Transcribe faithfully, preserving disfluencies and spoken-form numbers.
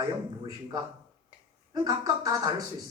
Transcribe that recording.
과연 무엇인가? 각각 다 다를 수 있어요.